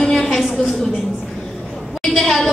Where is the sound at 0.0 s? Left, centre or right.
Centre.